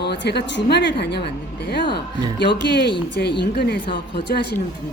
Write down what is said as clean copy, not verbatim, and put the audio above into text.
제가 주말에 다녀왔는데요. 네. 여기에 이제 인근에서 거주하시는